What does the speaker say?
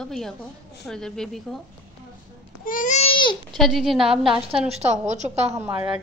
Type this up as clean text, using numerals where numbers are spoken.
भैया को थोड़ी देर, बेबी को। अच्छा जी जनाब, नाश्ता नुश्ता हो चुका हमारा।